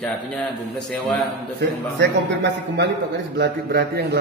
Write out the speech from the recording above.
Artinya BUMDes sewa untuk Saya konfirmasi kembali Pak Kadis, berarti yang